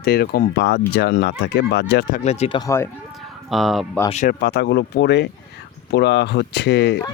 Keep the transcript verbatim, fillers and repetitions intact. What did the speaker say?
এরকম বাঁশঝাড় না থাকে। বাঁশঝাড় থাকলে যেটা হয়, বাঁশের পাতাগুলো পড়ে পুরা হচ্ছে।